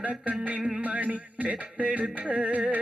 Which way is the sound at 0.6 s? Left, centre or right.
Centre.